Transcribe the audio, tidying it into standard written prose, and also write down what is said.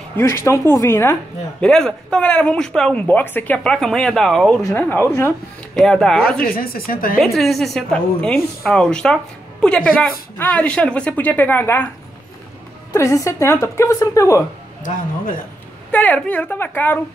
E os que estão por vir, né? É. Beleza? Então, galera, vamos para unboxing aqui. A placa-mãe é da Aorus, né? Aorus, né? É a da Asus. B360M. B360M Aorus, tá? Podia pegar... Ah, Alexandre, você podia pegar H370. Por que você não pegou? Dá não, galera. Galera, primeiro tava caro.